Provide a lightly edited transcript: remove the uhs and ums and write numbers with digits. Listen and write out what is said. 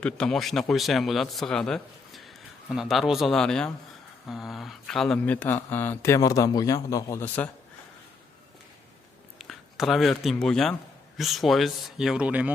To'rtta mashina qo'ysa ham bo'ladi, sig'adi. Mana darvozalari ham qalin metan temirdan bo'lgan, xudo xohlasa. Travertin bo'lgan, 100% yevro remont.